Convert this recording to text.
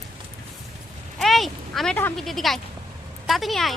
এই আমি একটা হাম্পি দিয়ে দিকে আয়, তাড়াতাড়ি আয়।